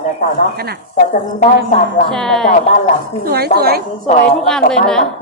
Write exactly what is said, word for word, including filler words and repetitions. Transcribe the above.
นะเจ้าเนาะ ขนาด ก็จะมีบ้านสามหลังนะเจ้าบ้านหลังที่หนึ่งบ้านหลังที่ สวยทุกอันเลยนะ